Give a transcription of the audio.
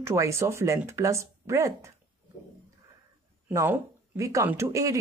Twice of length plus breadth. Now we come to area.